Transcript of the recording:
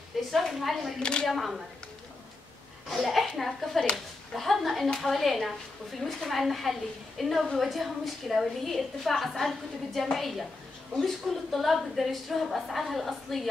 بإشراف المعلمة كاميليا معمر. هلا إحنا كفريق لاحظنا انه حوالينا وفي المجتمع المحلي انه بيواجههم مشكلة، واللي هي ارتفاع أسعار الكتب الجامعية، ومش كل الطلاب بيقدروا يشتروها باسعارها الأصلية.